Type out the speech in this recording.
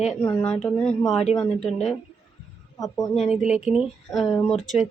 നന്നായിട്ടൊന്ന് വാടി വന്നിട്ടുണ്ട്. അപ്പോൾ ഞാനിതിലേക്കിനി മുറിച്ച്.